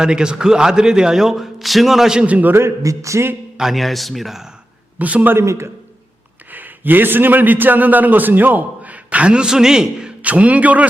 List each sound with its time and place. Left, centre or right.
0.0 s a man's voice: centre
2.2 s a man's voice: right
2.5 s speech: right
3.6 s speech: centre
4.9 s speech: right
5.3 s a man's voice: right
6.5 s a man's voice: right; by 10.1 s centre
10.2 s a man's voice: right